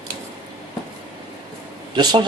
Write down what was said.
Je sens.